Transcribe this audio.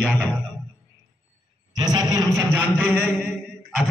यादव। जैसा कि हम सब जानते हैं।